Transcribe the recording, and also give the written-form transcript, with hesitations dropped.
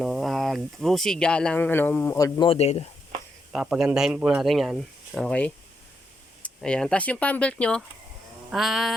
Rusi Galang, ano, old model. Papagandahin po natin yan. Okay. Ayan. Tapos yung pan belt nyo,